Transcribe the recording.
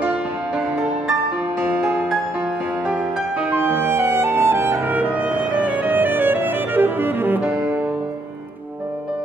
(no speech)